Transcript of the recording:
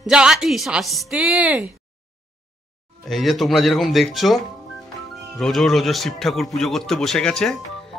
যা ইস আস্তে। এই যে তোমরা যেরকম দেখছো, রোজো রোজো শিব ঠাকুর পুজো করতে বসে গেছে।